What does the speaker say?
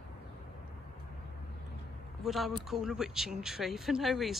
What I would call a witching tree for no reason.